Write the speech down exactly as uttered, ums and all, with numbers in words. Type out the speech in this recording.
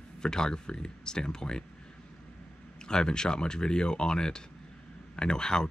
photography standpoint. I haven't shot much video on it. I know how